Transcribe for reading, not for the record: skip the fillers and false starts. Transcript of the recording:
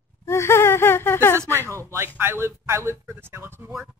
This is my home. Like, I live for the skeleton war.